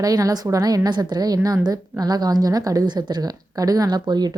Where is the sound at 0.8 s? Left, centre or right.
Right.